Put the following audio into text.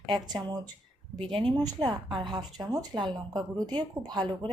1 চামচ বিরিয়ানি মশলা আর হাফ চামচ লাল লঙ্কা গুঁড়ো দিয়ে খুব ভালো করে।